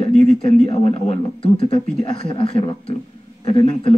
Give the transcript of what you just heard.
Dirikan di awal-awal waktu, tetapi di akhir-akhir waktu. Kadang-kadang.